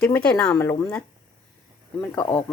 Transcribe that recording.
จริงไม่ใช่หน้ามะรุมนะ มันก็ออกมา